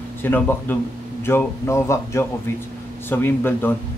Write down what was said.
Si Novak Djokovic sa Wimbledon.